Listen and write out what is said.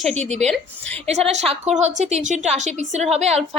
সেটি দিবেন। এছাড়া স্বাক্ষর হচ্ছে 300 × 80 পিক্সেলের হবে। আর।